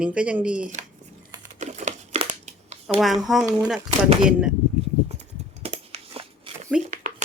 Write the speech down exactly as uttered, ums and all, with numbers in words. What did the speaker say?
นึ่งก็ยังดี เอาวางห้องนู้นอะตอนเย็นอะ มิ